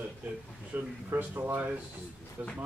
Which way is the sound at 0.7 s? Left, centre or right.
Right.